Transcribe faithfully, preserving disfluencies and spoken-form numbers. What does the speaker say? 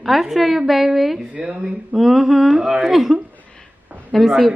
I feel you, baby. You feel me? Mm-hmm. All right. Let me see.